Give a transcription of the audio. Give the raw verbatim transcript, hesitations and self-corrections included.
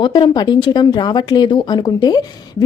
స్తోత్రం పఠించడం రావట్లేదు అనుకుంటే.